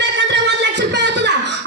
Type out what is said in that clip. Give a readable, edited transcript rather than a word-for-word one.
ಬೇಕಂದ್ರೆ 1 ಲಕ್ಷ ರೂಪಾಯಿ ಆಗ್ತದ.